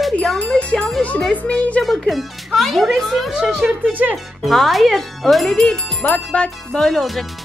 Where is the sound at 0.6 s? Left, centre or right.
Left.